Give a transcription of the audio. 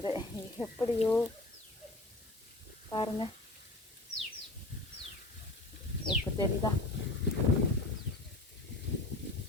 எப்படியோ பாருங்க, இப்போ தெரியுதா?